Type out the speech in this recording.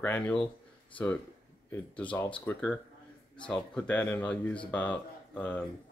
Granule, so it dissolves quicker. So I'll put that in. I'll use about